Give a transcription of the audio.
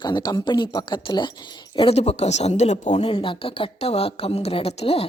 அந்த கம்பெனி பக்கத்தில் இடது பக்கம் சந்தில் போனேன்னாக்கா கட்டவாக்கம்ங்கிற இடத்துல.